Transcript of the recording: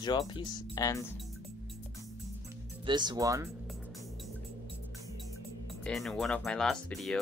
Jaw piece and this one in one of my last videos.